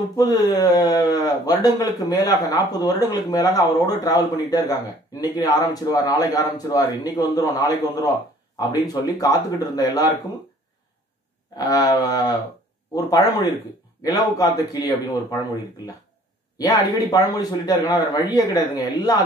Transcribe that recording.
30 வருடங்களுக்கு மேலாக, 40 வருடங்களுக்கு மேலாக அவரோடு டிராவல் பண்ணிக்கிட்டே இருக்காங்க. இன்னைக்கு ஆரம்பிச்சிருவார், நாளைக்கு ஆரம்பிச்சிருவார், இன்னைக்கு வந்துடும், நாளைக்கு வந்துடும் அப்படின்னு சொல்லி காத்துக்கிட்டு இருந்த எல்லாருக்கும் ஒரு பழமொழி இருக்கு, இலவு காத்த கிளி அப்படின்னு ஒரு பழமொழி இருக்குல்ல. ஏன் அடிக்கடி பழமொழி சொல்லிட்டே இருக்கேன்னா வேற வழியே கிடையாதுங்க. எல்லா